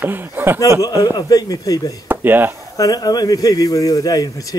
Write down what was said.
No, but I beat my PB. Yeah. And I mean, my PB were the other day in my